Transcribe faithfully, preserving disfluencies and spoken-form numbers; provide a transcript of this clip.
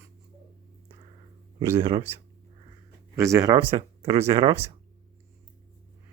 Розігрався. Розігрався? Ти розігрався?